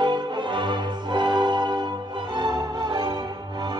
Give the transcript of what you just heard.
(no speech)